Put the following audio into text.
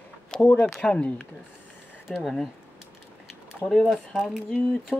コーラキャンディーです。ではね、これは30ちょ